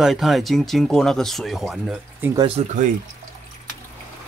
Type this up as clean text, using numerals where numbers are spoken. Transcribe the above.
它已经经过那个水环了，应该是可以。